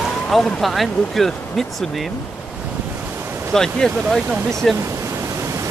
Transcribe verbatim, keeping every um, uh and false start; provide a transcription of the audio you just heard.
Auch ein paar Eindrücke mitzunehmen. So, ich gehe jetzt mit euch noch ein bisschen.